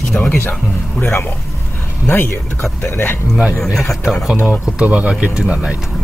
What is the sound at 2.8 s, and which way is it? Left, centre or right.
Speech, left.